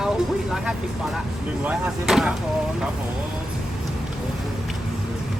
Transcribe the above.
เอาอุ้ย150พอละ 150 บาท ครับผม ครับผม。